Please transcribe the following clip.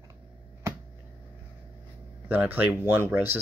Then I play 1 Rosa